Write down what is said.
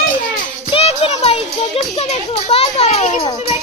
देख रहे भाई इसका झुमका देखो, बाल बाल।